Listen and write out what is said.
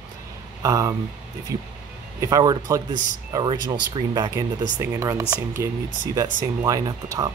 If I were to plug this original screen back into this thing and run the same game, you'd see that same line at the top.